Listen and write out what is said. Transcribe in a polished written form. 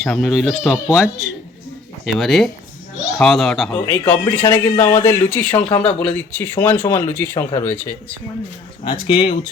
সামনে রইল stop watch. এবারে খাওয়া দাওয়াটা হবে। এই কম্পিটিশানে কিন্তু আমাদের লুচির সংখ্যা আমরা বলে দিচ্ছি, সমান সমান লুচির সংখ্যা রয়েছে আজকে।